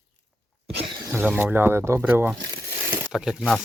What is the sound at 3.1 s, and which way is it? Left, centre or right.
Speech, centre.